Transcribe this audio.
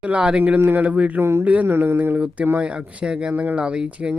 ആരെങ്കിലും നിങ്ങളുടെ വീട്ടിലുണ്ട് എന്നുണ്ടെങ്കിൽ നിങ്ങൾ കൃത്യമായി അക്ഷയ കേന്ദ്രങ്ങളിൽ അറിയിച്ചു കഴിഞ്ഞാൽ.